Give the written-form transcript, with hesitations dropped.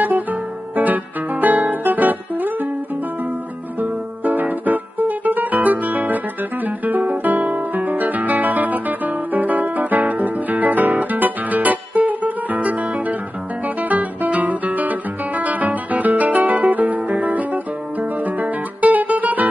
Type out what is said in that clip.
(no speech)